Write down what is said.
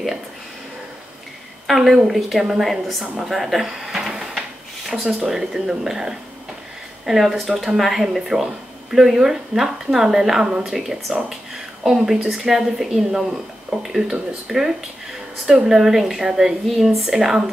Alla är olika men har ändå samma värde. Och sen står det lite nummer här. Eller ja, det står ta med hemifrån. Blöjor, napp, nalle eller annan trygghetssak. Ombyteskläder för inom- och utomhusbruk. Stövlar och regnkläder, jeans eller andra.